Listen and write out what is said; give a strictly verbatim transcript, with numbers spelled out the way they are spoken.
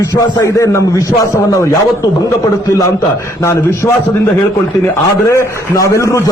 ವಿಶ್ವಾಸ ಇದೆ. ನಮ್ಮ ವಿಶ್ವಾಸವನ್ನು ಅವರು ಯಾವತ್ತೂ ಭಂಗಪಡಿಸಲಿಲ್ಲ ಅಂತ ನಾನು ವಿಶ್ವಾಸದಿಂದ ಹೇಳ್ಕೊಳ್ತೀನಿ. ಆದ್ರೆ ನಾವೆಲ್ಲರೂ.